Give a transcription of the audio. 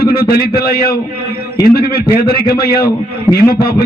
నువ్వు దళితులయ్యావు? ఎందుకు మీరు పేదరికమయ్యావు? మేము పాపం.